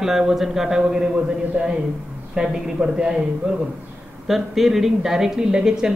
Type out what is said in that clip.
वजन काटा वगैरे वजन येत आहे, फॅट डिग्री पडते आहे, बरोबर. तर ते रिडिंग डायरेक्टली लगेचच्या.